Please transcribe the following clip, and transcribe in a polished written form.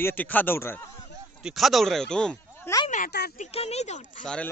ये तिखा दौड़ रहा है, तिखा दौड़ रहे हो तुम? नहीं, मैं तो तिखा नहीं दौड़ता। सारे।